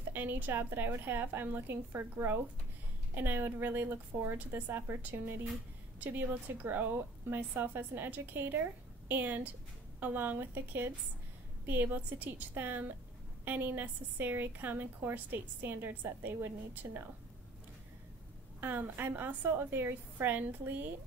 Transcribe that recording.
Any job that I would have, I'm looking for growth, and I would really look forward to this opportunity to be able to grow myself as an educator and, along with the kids, be able to teach them any necessary Common Core state standards that they would need to know. I'm also a very friendly